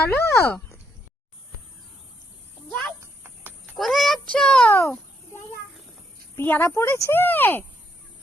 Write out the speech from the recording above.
চলো, কোথায় যাচ্ছ? পেয়ারা পড়েছে।